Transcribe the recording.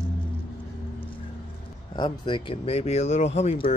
I'm thinking maybe a little hummingbird.